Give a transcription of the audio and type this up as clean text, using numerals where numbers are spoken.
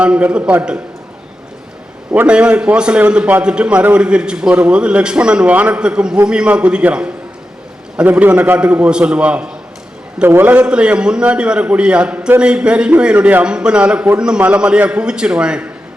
பாட்டு. உடனே கோசலை வந்து பார்த்துட்டு மர உரி திரிச்சு போகிற போது லக்ஷ்மணன் வானத்துக்கும் பூமியுமா குதிக்கிறான். அது எப்படி உன்னை காட்டுக்கு போக சொல்லுவா? இந்த உலகத்தில் என் முன்னாடி வரக்கூடிய அத்தனை பேரையும் என்னுடைய அம்புனால கொன்று மலை மலையாக குவிச்சிருவேன்.